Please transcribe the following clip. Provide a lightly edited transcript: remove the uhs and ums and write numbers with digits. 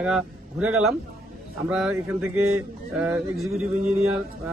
জায়গা ঘুরে গেলাম। আমরা এখান থেকে এক্সিকিউটিভ ইঞ্জিনিয়ার।